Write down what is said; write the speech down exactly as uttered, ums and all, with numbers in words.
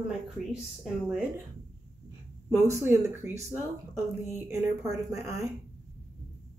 My crease and lid, mostly in the crease though, of the inner part of my eye.